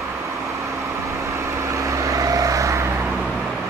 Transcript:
(no speech)